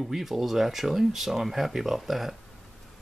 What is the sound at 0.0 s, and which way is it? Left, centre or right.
Speech, centre.